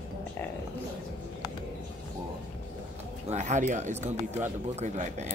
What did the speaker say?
Well, like how do y'all? It's gonna be throughout the book or like the end?